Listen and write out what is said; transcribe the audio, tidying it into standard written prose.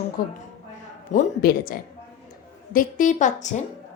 অসংখ্য গুণ বেড়ে যায়। দেখতেই পাচ্ছেন।